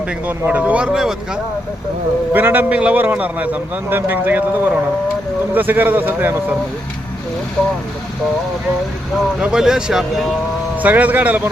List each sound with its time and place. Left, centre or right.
0.3 s speech: centre
2.3 s a man's voice: right
9.4 s speech: centre
10.8 s a man's voice: right